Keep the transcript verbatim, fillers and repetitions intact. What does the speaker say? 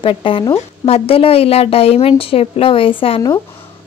పెట్టాను. మధ్యలో ఇలా డైమండ్ షేప్లో వేశాను.